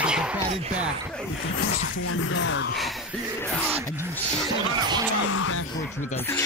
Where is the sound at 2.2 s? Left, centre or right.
Left.